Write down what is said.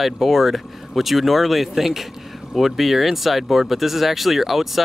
Board, which you would normally think would be your inside board, but this is actually your outside.